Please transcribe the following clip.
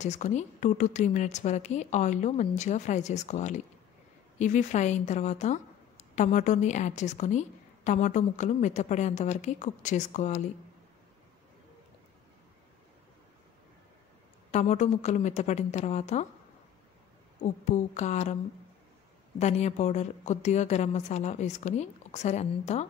చేసుకొని 2 to 3 minutes వరకు ఆయిల్లో మంచిగా ఫ్రై చేసుకోవాలి. ఇవి ఫ్రై అయిన తర్వాత టమాటోని యాడ్ చేసుకొని టమాటో ముక్కలు మెత్తపడేంత వరకు కుక్ చేసుకోవాలి. టమాటో ముక్కలు మెత్తపడిన తర్వాత ఉప్పు, కారం, ధనియా పౌడర్, కొద్దిగా గరం మసాలా వేసుకొని ఒకసారి అంతా